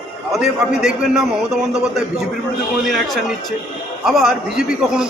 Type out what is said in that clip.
অতএব আপনি দেখবেন না মমতা বন্দ্যোপাধ্যায় বিজেপির বিরুদ্ধে কোনোদিন অ্যাকশন নিচ্ছে, আবার বিজেপি কখনো।